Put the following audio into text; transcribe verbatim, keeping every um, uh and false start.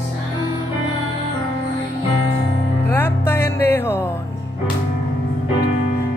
Rata endehon.